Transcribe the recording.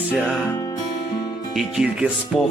І тільки.